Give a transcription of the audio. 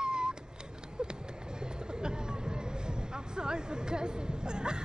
I'm sorry for cussing.